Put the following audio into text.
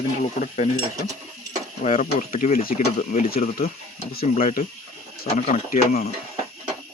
ഇതിന്റെ ഉള്ളിൽ കൂടെ ഇട്ടതിന് ശേഷം വയറ് പുറത്തേക്ക് വലിച്ചെടുത്തിട്ട് നമുക്ക് സിമ്പിളായിട്ട് സാധനം കണക്ട് ചെയ്യാവുന്നതാണ്.